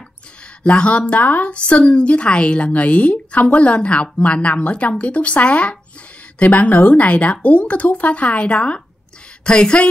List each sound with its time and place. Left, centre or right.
0.7 s a woman's voice: left